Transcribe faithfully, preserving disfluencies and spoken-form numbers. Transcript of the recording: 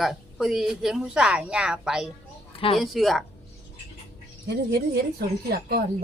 พอดีเห็นผู้ชายย่างไป ค่ะ เห็นเสือก เห็นเห็นเห็นสนเสือกก่อน